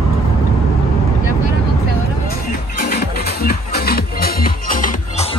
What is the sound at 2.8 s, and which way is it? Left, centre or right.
Music, left.